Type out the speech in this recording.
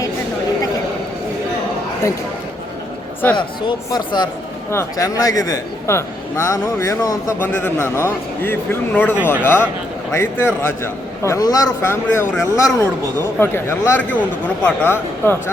ಥಿಯೇಟ್ರಲ್ಲಿ ನೋಡಿ ಅಂತ ಕೇಳ್ಕೊತೀನಿ. Thank you sir. Super sir. ಚೆನ್ನಾಗಿದೆ. ನಾನು ಏನೋ ಅಂತ ಬಂದಿದ್ದೀನಿ. ನಾನು ಈ ಫಿಲ್ಮ್ ನೋಡಿದುವಾಗ ರೈತೇ ರಾಜ. ಎಲ್ಲರೂ ಫ್ಯಾಮಿಲಿ ಅವರು ಎಲ್ಲರೂ ನೋಡ್ಬೋದು. ಎಲ್ಲರಿಗೂ ಒಂದು ಗುಣಪಾಠ.